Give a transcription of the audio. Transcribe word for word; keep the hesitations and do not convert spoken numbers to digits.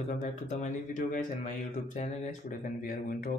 Welcome back to the my new video guys and my YouTube channel guys. Today when we are going to talk